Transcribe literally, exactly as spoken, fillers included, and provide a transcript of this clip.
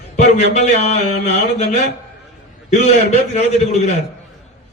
பாரு, உங்க எம்எல்ஏ ஆனந்த் அண்ணன் இருபதாயிரம் பேருக்கு நலத்திட்டம் கொடுக்கிறார்.